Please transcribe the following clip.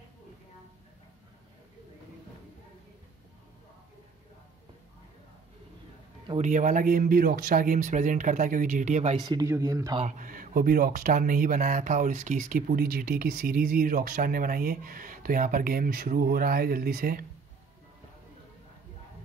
और ये वाला गेम भी Rockstar games present करता है, क्योंकि GTA Vice City जो गेम था वो भी रॉकस्टार ने ही बनाया था और इसकी पूरी GTA की सीरीज़ ही रॉकस्टार ने बनाई है। तो यहाँ पर गेम शुरू हो रहा है जल्दी से।